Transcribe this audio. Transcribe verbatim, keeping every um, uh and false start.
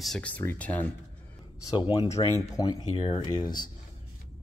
six three ten. So one drain point here is